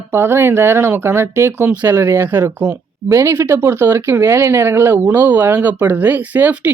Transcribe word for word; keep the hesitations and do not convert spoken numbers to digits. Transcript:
பதினைந்தாயிரம் நமக்கான take home சேலரியாக இருக்கும். பெனிஃபிட்டை பொறுத்த வரைக்கும் வேலை நேரங்களில் உணவு வழங்கப்படுது. சேஃப்டி.